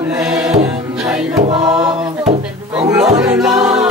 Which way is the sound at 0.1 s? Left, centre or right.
Centre.